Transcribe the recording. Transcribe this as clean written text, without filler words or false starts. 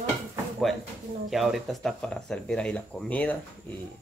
Bueno, ya ahorita está para servir ahí la comida y